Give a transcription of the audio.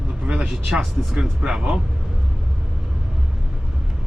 Zapowiada się ciasny skręt w prawo.